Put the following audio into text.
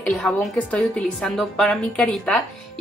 El jabón que estoy utilizando para mi carita.